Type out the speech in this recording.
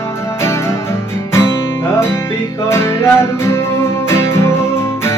ತಪ್ಪಿಕೊಳ್ಳಲು.